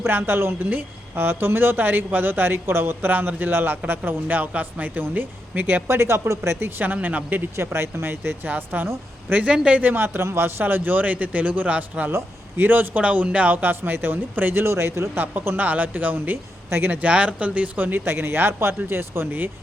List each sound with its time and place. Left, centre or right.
0.0 s speech: right
5.9 s speech: right
7.5 s speech: right
8.4 s speech: right
9.5 s speech: centre
9.8 s speech: right
10.2 s speech: right
10.6 s speech: right
13.0 s speech: right
14.6 s speech: right
15.5 s speech: right
16.6 s speech: right
16.9 s speech: right
18.0 s speech: right